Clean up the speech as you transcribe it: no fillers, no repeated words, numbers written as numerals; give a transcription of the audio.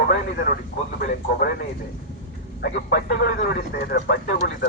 ಕೊಬ್ಬರಿ ಇದೆ ನೋಡಿ, ಕೂದಲು ಬೆಳೆ ಕೊಬ್ಬರಿ ಇದೆ. ಹಾಗೆ ಬಟ್ಟೆಗಳಿದೆ ನೋಡಿ ಸ್ನೇಹಿತರೆ, ಬಟ್ಟೆಗಳಿದೆ.